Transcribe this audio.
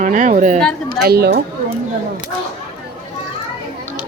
ஒரு எல்லோ.